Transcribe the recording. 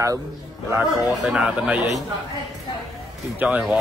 មកីឡាករទៅណាទៅណីអីគឺចង់ឲ្យរាប់។